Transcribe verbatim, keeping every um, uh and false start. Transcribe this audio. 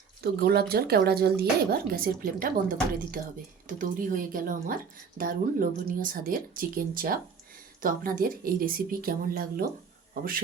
তো গোলাপ জল, কেওড়া জল দিয়ে এবার গ্যাসের ফ্লেমটা বন্ধ করে দিতে হবে। তো তৈরি হয়ে গেল আমার দারুণ লোভনীয় স্বাদের চিকেন চাপ। তো আপনাদের এই রেসিপি কেমন লাগলো অবশ্যই।